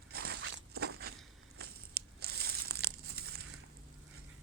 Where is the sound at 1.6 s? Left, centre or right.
Right.